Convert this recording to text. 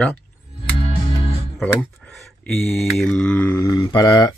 Acá. Perdón. Y para